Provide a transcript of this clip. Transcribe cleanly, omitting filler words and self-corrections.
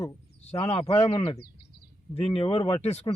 చాలా అపాయం ఉన్నది. దీన్ని ఎవరు పట్టించుకుంటారు?